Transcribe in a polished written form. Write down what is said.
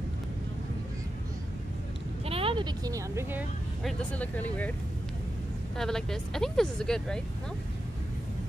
Can I have the bikini under here? Or does it look really weird? I have it like this. I think this is good, right? No?